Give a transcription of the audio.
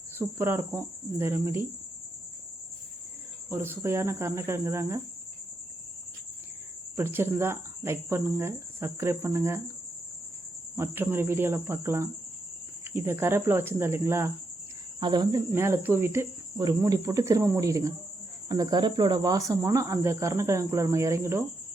சூப்பராக இருக்கும் இந்த ரெமெடி. ஒரு சுவையான கருணக்கிழங்கு தாங்க. பிடிச்சிருந்தா லைக் பண்ணுங்கள், சப்ஸ்கிரைப் பண்ணுங்கள். மற்றொரு வீடியோவில் பார்க்கலாம். இதை கருவேப்பிலை வச்சுருந்தா இல்லைங்களா, அதை வந்து மேலே தூவிட்டு ஒரு மூடி போட்டு திரும்ப மூடிடுங்க. அந்த கருவேப்பிலோட வாசமான அந்த கருணக்கிழங்குக்குள்ள நம்ம இறங்கிடும்.